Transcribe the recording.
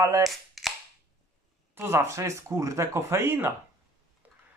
Ale to zawsze jest kurde kofeina.